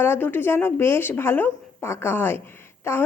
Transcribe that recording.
কলা দুটি যেন বেশ ভালো পাকা হয়। তাহলে।